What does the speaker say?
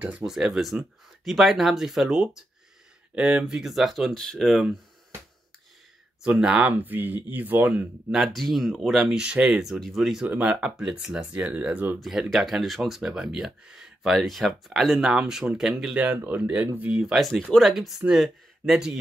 Das muss er wissen. Die beiden haben sich verlobt, wie gesagt, und so Namen wie Yvonne, Nadine oder Michelle, so die würde ich so immer abblitzen lassen. Also die hätten gar keine Chance mehr bei mir, weil ich habe alle Namen schon kennengelernt und irgendwie, weiß nicht. Oder gibt es eine nette